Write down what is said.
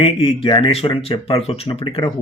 ఈ జ్ఞానేశ్వర్ అని చెప్పాల్సి వచ్చినప్పుడు ఇక్కడ.